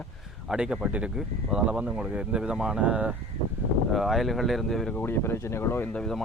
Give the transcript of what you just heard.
அடைக்கப்பட்டிருக்கு. அதால் வந்து உங்களுக்கு எந்த விதமான அயல்களில் இருந்து இருக்கக்கூடிய பிரச்சனைகளோ எந்த விதமான.